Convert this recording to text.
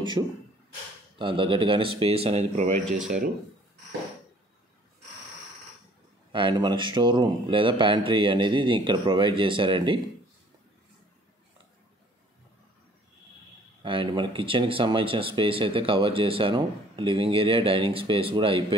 దాని తగ్గట్టుగానే స్పేస్ అనేది ప్రొవైడ్ చేశారు. అండ్ మనకు స్టోర్ రూమ్ లేదా ప్యాంట్రీ అనేది ఇక్కడ ప్రొవైడ్ చేశారండి. అండ్ మన కిచెన్కి సంబంధించిన స్పేస్ అయితే కవర్ చేశాను. Living area, dining space కూడా అయిపోయింది.